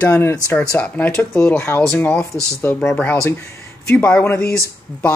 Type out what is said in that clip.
Done, and it starts up. And I took the little housing off. This is the rubber housing. If you buy one of these, buy